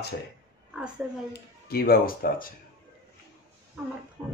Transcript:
আছে? আছে ভাই। কি ব্যবস্থা আছে? আমার ফোন।